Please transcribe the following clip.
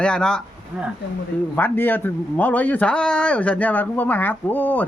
ยายเนาะ ฝันดี หมอรวยอยู่ไส ว่าซั่น ยายว่าคือบ่มาหากู